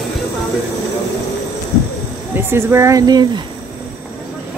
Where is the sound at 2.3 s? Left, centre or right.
Right.